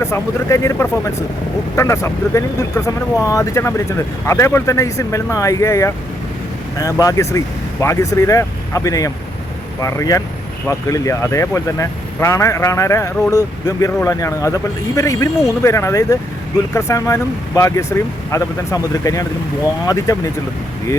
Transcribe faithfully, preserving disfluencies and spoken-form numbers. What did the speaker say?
സമുദ്രക്കനിയുടെ performance മുട്ടണ്ട. സമുദ്രക്കനിയും Dulquer സൽമാനും വാദിച്ചാണ് അഭിനയിച്ചിട്ടുണ്ട്. അതേപോലെ തന്നെ ഈ സിനിമയിലെ നായികയായ ആ, ഭാഗ്യശ്രീ, ഭാഗ്യശ്രീയുടെ അഭിനയം പറയാൻ വാക്കുകളില്ല. അതേപോലെ തന്നെ റാണ റാണയുടെ റോള് ഗംഭീര റോൾ തന്നെയാണ്. അതേപോലെ ഇവർ ഇവർ മൂന്ന് പേരാണ്, അതായത് ദുൽഖർ സൽമാനും ഭാഗ്യശ്രീയും അതേപോലെ തന്നെ സമുദ്രക്കനിയാണ് ഇതിലും വാദിച്ച് അഭിനയിച്ചിട്ടുള്ളത്.